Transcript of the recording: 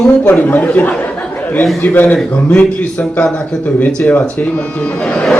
હું પડી? મને કે પ્રેમજીભાઈને ગમે એટલી શંકા નાખે તો વેચે એવા છે. મને કે.